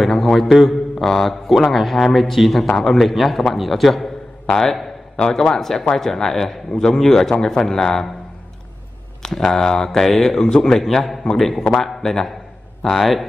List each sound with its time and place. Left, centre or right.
0.0 s a man's voice: centre
4.6 s a sound: centre
5.2 s a man's voice: centre
9.2 s a man's voice: centre